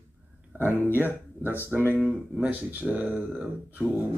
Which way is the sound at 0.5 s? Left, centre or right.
Right.